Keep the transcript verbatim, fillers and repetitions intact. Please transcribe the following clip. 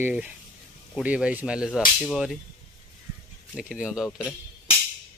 କୋଡ଼ିଏ ବାଇଶ ମାଇଲେଜ ଆସିବ ଭାରି। ଦେଖିଦିଅନ୍ତୁ ଆଉ ଥରେ।